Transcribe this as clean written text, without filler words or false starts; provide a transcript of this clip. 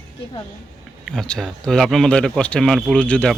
কিভাবে। আচ্ছা, তো আপনার মধ্যে একটা কষ্টের মান পুরুষ যদি।